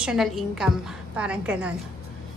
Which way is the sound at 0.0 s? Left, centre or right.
Centre.